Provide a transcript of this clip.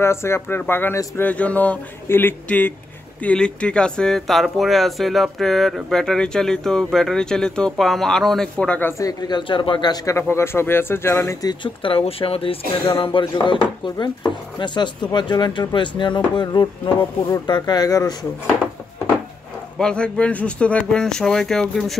আছে আপনার বাগান স্প্রের জন্য ইলেকট্রিক আছে, তারপরে আছে হলো আপনার ব্যাটারি চালিত পাম্প, আরও অনেক প্রোডাক্ট আছে, এগ্রিকালচার বা ঘাস কাটা ফগার সবই আছে। যারা নিতে ইচ্ছুক তারা অবশ্যই আমাদের স্ক্রিনে দেওয়া নাম্বারে যোগাযোগ করবেন। Messrs Tofazzal enterprise, 99 road, Nawabpur road, Dhaka 1100। ভালো থাকবেন, সুস্থ থাকবেন, সবাইকে অগ্রিম।